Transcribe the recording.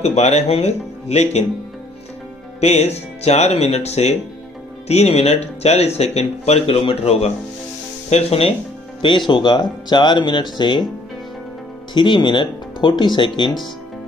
12 होंगे, लेकिन pace 4 minute से 3 मिनट 40 सेकंड पर किलोमीटर होगा। फिर सुने, पेस होगा 4 मिनट से 3 मिनट 40 सेकंड्स।